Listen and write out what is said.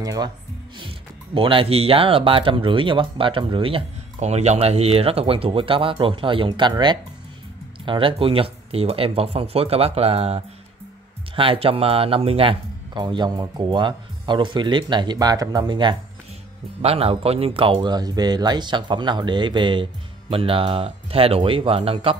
Nha các bác. Bộ này thì giá là 350 nha bác, 350 nha. Còn dòng này thì rất là quen thuộc với các bác rồi, đó là dòng Canred. Canred của Nhật thì em vẫn phân phối các bác là 250.000. Còn dòng của Audio Philips này thì 350.000. Bác nào có nhu cầu về lấy sản phẩm nào để về mình thay đổi và nâng cấp.